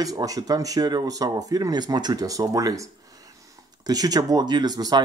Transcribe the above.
O šitam šėriau savo firminiais močiutės su obuoliais. Tai šičia buvo gylis visai.